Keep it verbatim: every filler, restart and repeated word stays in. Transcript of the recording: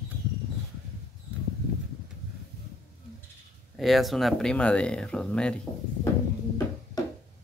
Ella es una prima de Rosemary. Sí.